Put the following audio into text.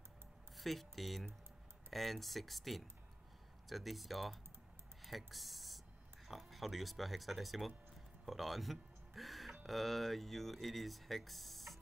15, and 16. So this is your hex. How do you spell hexadecimal? Hold on. It is hex.